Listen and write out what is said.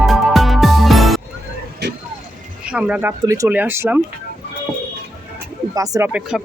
আমরা গাবতলী চলে আসলাম, বাসের অপেক্ষা।